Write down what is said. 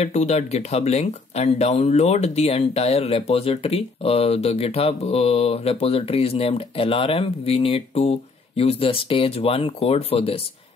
To that GitHub link and download the entire repository. The GitHub repository is named LRM. We need to use the stage 1 code for this.